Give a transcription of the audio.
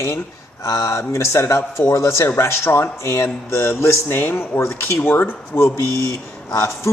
I'm going to set it up for, let's say, a restaurant, and the list name or the keyword will be food.